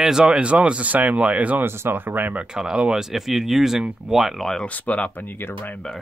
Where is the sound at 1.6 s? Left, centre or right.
Right.